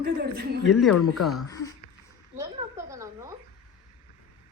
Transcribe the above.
ಎಲ್ಲಿ ಅವಳ ಮುಖ? ಏನ್ ಮಾಡ್ತಾ ಇದ್ದಾನ ಅವನು?